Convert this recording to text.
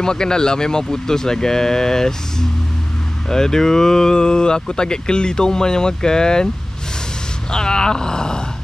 Makan dalam memang putus lah guys. Aduh, aku target keli toman yang makan. Ah.